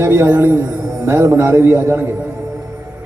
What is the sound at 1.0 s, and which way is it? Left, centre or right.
A man's voice, right.